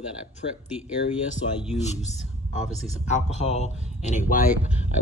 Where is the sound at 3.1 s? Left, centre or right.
Left.